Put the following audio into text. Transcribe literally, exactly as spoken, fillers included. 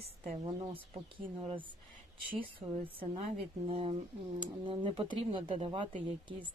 Воно спокійно розчісується, навіть не, не, не потрібно додавати якісь.